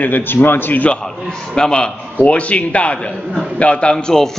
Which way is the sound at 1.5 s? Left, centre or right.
Centre.